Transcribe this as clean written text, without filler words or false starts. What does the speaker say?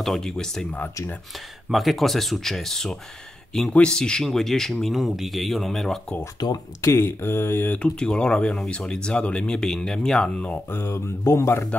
Togli questa immagine. Ma che cosa è successo? In questi 5-10 minuti che io non mi ero accorto che tutti coloro avevano visualizzato le mie penne mi hanno bombardato.